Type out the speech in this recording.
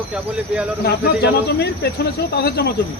কেবলই বিয়ালোর না, আপনার জমা জমির পেছনে ছিল তাদের জমা জমি।